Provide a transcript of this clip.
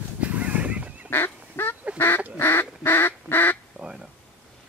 Aina.